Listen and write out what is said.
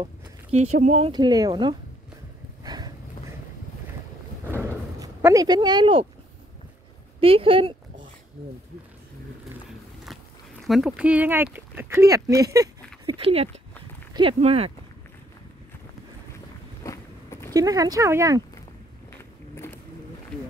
กี่ชั่วโมงที่แล้วเนาะ วันนี้เป็นไงลูก ดีขึ้น เหมือนทุกทียังไง เครียดนี่ เครียด เครียดมาก กินอาหารเช้ายัง